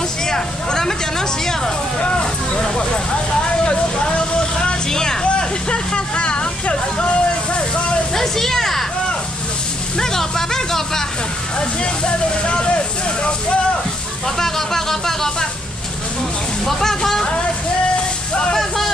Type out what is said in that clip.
是啊，有人欲食拢是啊无？钱啊！哈哈哈！拢是啊啦，买500，买500。500，500，500，500，500块，500块。